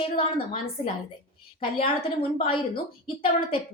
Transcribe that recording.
ചെയ്തതാണെന്ന് മനസ്സിലായത്. കല്യാണത്തിന് മുൻപായിരുന്നു ഇത്തവണത്തെ.